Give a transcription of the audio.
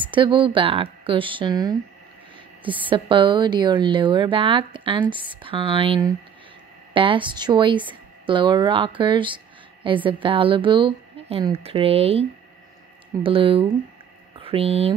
Adjustable back cushion to support your lower back and spine. Best Choice Floor Rockers is available in gray, blue, cream.